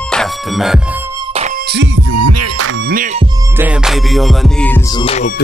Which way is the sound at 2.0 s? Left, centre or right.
Right.